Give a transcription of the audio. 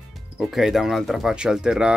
Ok, da un'altra faccia al terrario.